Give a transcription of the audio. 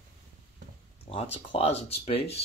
Lots of closet space.